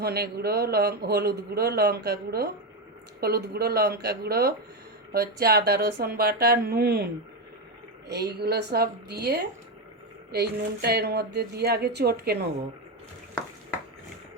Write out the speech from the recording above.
ধনে গুঁড়ো, হলুদ গুঁড়ো, লঙ্কা গুঁড়ো, হলুদ গুঁড়ো, লঙ্কা গুঁড়ো, হচ্ছে আদা রসুন বাটা, নুন, এইগুলো সব দিয়ে এই নুনটা এর মধ্যে দিয়ে আগে চটকে নেবো।